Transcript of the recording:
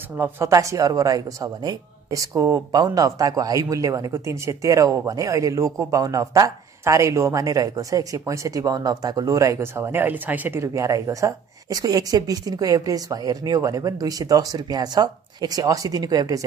87 अर्ब रहेको छ भने यसको 52 हप्ताको हाई मूल्य भनेको 313 हो भने अहिले लोको 52 हप्ता साह्रै लोमा नै रहेको छ। 165 52 हप्ताको लो रहेको छ भने अहिले 66 रुपियाँ रहेको छ। यसको 120 दिनको एभरेज हेर्ने हो भने पनि 210 रुपियाँ छ। 180 दिनको एभरेज।